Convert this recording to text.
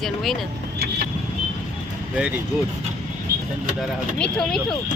હોય ને. Very good. Sanju, તારા હારું. મીઠું મીઠું.